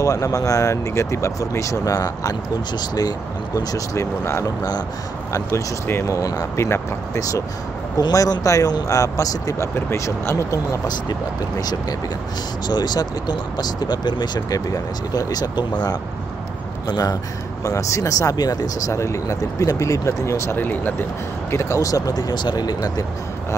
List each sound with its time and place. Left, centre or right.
0.0 s speech: left
6.1 s speech: left
6.6 s speech: left
9.8 s speech: left
12.6 s speech: left
16.8 s speech: left
17.6 s speech: left
18.9 s speech: left
20.5 s speech: left
21.5 s speech: left